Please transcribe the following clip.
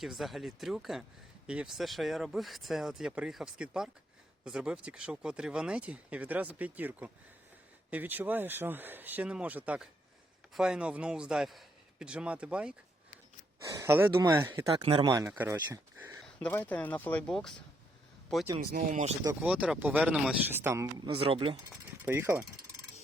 Взагалі трюки. І все, що я робив, це от я приїхав в скейт-парк, зробив тільки що в квотері one eighty і відразу п'ятірку. І відчуваю, що ще не можу так файно в nosedive піджимати байк. Але думаю, і так нормально, коротше. Давайте на флайбокс, потім знову, може, до квотера повернемось, щось там зроблю. Поїхали?